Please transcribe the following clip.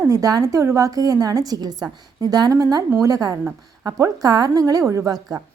നിദാനത്തെ ഒഴിവാക്കുക എന്നാണ് ചികിത്സ. നിദാനം എന്നാൽ മൂലകാരണം. അപ്പോൾ കാരണങ്ങളെ ഒഴിവാക്കുക.